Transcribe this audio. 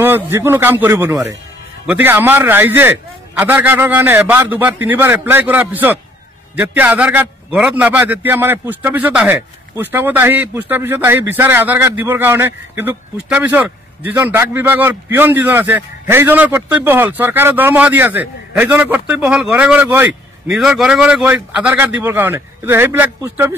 যিকোনো কাম কৰিব নোৱাৰে। গতিকে আমাৰ ৰাইজে আধাৰ কাৰ্ডৰ কাৰণে এবাৰ, দুবাৰ, তিনিবাৰ এপ্লাই কৰাৰ পিছত যেতিয়া আধাৰ কাৰ্ড ঘৰত নাপায়, তেতিয়া মানে পোষ্ট অফিচত আহে। পোষ্ট অফিচত আহি বিচাৰে আধাৰ কাৰ্ড দিবৰ কাৰণে। কিন্তু পোষ্ট অফিচৰ যিজন ডাক বিভাগৰ পিয়ন যিজন আছে, সেইজনৰ কৰ্তব্য হ'ল, চৰকাৰে দৰমহা দি আছে, সেইজনৰ কৰ্তব্য হ'ল ঘৰে ঘৰে গৈ, নিজৰ ঘৰে ঘৰে গৈ আধাৰ কাৰ্ড দিবৰ কাৰণে। কিন্তু সেইবিলাক পোষ্ট অফিচ।